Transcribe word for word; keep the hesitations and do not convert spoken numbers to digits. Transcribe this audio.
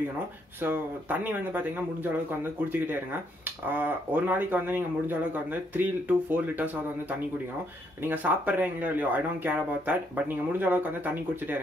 குடிக்கணும். ஸோ தண்ணி வந்து பார்த்தீங்கன்னா முடிஞ்ச அளவுக்கு வந்து குடிச்சிக்கிட்டே இருங்க. ஒரு நாளைக்கு வந்து நீங்கள் முடிஞ்ச அளவுக்கு வந்து three to four லிட்டர்ஸாவது வந்து தண்ணி குடிக்கணும். நீங்கள் சாப்பிட்றீங்களோ இல்லையோ, I don't care about that, but நீங்கள் முடிஞ்ச அளவுக்கு வந்து தண்ணி குடிச்சிட்டே இருங்க.